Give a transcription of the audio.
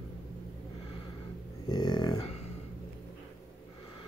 Yeah.